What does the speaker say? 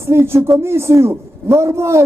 Слідчу комісію нормально.